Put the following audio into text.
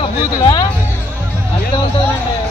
బూతులా? అట్లే ఉంటుందండి.